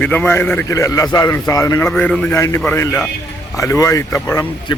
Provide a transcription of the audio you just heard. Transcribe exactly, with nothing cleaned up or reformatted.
മിതമായ നിരക്കിൽ എല്ലാ സാധനം സാധനങ്ങളുടെ പേരൊന്നും ഞാൻ ഇനി പറയില്ല. അലുവ, ഈത്തപ്പഴം.